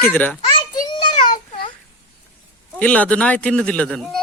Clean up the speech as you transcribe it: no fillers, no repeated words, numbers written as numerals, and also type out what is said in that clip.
ಹಾಕಿದಿರಾ? ಇಲ್ಲ, ಅದು ನಾಯಿ ತಿನ್ನುದಿಲ್ಲ ಅದನ್ನು.